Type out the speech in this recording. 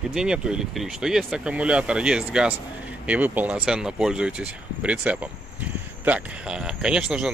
Где нету электричества, есть аккумулятор, есть газ, и вы полноценно пользуетесь прицепом. Так, конечно же,